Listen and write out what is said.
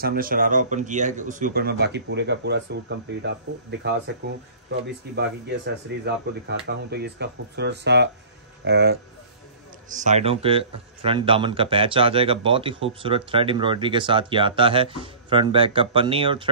सामने शरारा ओपन किया है कि उसके ऊपर मैं बाकी पूरे का पूरा सूट कंप्लीट आपको दिखा सकूं। तो अब इसकी बाकी की एसेसरीज आपको दिखाता हूं। तो ये इसका खूबसूरत सा साइडों के फ्रंट दामन का पैच आ जाएगा, बहुत ही खूबसूरत थ्रेड एम्ब्रॉयडरी के साथ ये आता है। फ्रंट बैक का पन्नी और।